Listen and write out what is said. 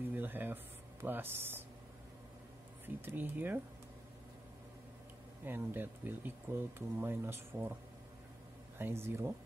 We will have plus V3 here, and that will equal to minus 4 I0.